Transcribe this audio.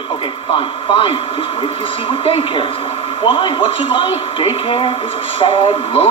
Okay, fine, fine. Just wait till you see what daycare is like. Why? What's it like? Daycare is a sad, lonely.